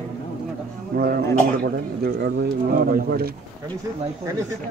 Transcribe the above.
നമ്മളെ ഒന്നാമത്തെ പോട്ടെ. ഇത് എവിടെ പോയി? നിങ്ങളെ വൈഫായിട്ട്?